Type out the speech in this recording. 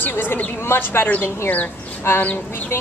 Is going to be much better than here. We think.